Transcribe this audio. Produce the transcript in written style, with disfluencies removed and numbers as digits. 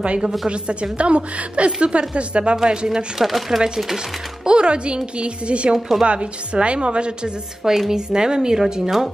I go wykorzystacie w domu. To jest super też zabawa, jeżeli na przykład odprawiacie jakieś urodzinki i chcecie się pobawić w slajmowe rzeczy ze swoimi znajomymi, rodziną.